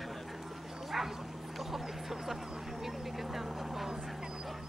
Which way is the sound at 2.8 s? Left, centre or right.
Centre.